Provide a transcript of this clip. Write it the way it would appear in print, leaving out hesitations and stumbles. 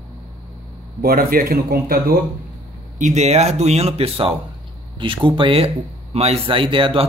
Bora ver aqui no computador. IDE Arduino, pessoal. Desculpa aí, mas a IDE do